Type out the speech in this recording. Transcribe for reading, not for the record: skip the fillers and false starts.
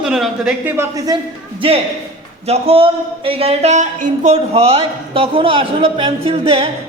অংশ দেখতেই পাচ্ছেন যে যখন এই গাড়িটা ইম্পোর্ট হয় তখনও আসলে পেন্সিল দিয়ে।